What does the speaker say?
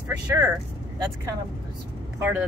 For sure. That's kind of part of